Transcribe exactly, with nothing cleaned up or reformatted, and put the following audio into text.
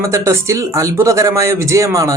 ടെസ്റ്റിൽ അത്ഭുതകരമായ വിജയമാണ്.